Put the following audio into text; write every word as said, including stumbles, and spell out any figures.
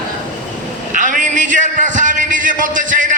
আমি নিজের ব্যথা আমি নিজে বলতে চাই না।